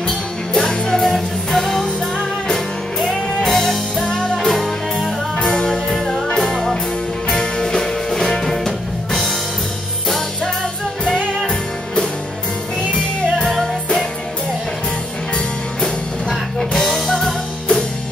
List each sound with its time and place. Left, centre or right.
0.6 s music: centre
3.4 s music: centre
4.5 s music: centre
11.1 s music: left
15.3 s music: centre